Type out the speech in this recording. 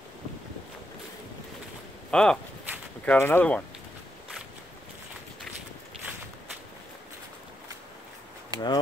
Ah, we caught another one. No.